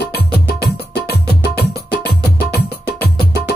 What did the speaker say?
(no speech)